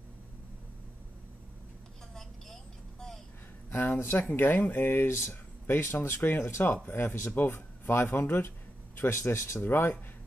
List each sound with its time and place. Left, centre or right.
2.1 s vehicle: centre
3.7 s speech: left
6.0 s speech: left
7.3 s speech: left
9.6 s speech: left